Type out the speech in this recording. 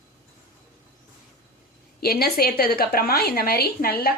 எண்ணெய் சேர்த்ததுக்கு அப்புறமா இந்த மாதிரி நல்லா